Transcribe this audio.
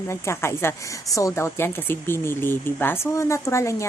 Nagkakaisa, sold out yan kasi binili, di ba? So, natural lang yan.